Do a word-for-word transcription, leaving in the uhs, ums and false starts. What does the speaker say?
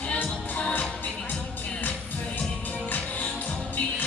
Baby, don't be afraid. Don't be.